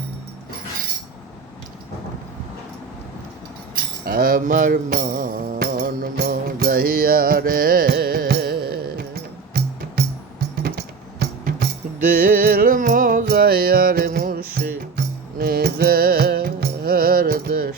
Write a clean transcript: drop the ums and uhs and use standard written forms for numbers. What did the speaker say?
আমার মন মজাইয়া রে, দিল মজাইয়া রে মুর্শিদ নিজের দেশ।